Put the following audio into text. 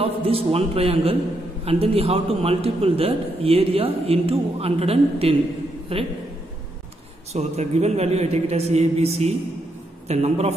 Of this one triangle, and then you have to multiply that area into 110, right? So the given value I take it as A, B, C. The number of